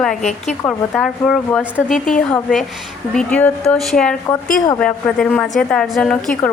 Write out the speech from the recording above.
লাগে, কি করব, তারপর ভয়েস তো দিতেই হবে, ভিডিও তো শেয়ার করতেই হবে আপনাদের মাঝে, তার জন্য কি করব।